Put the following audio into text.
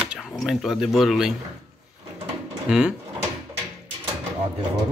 Momentul adevărului. Adevărul?